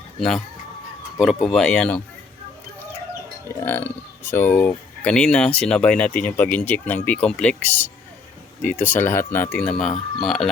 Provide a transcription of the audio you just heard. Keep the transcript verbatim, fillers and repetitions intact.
Na, puro po ba yan, oh. Yan. So, kanina, sinabay natin yung pag-inject ng B-complex dito sa lahat natin na mga, mga.